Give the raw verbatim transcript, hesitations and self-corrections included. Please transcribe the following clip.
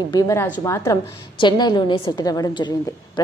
భీమరాజు మాత్రం చెన్నైలోనే సెటిల్ అవ్వడం జరిగింది.